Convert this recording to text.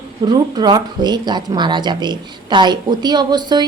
Root rot হয়ে গাছ মারা যাবে। তাই অতি অবশ্যই।